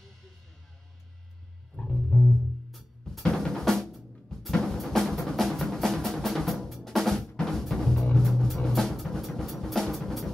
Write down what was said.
Move this thing. I don't want.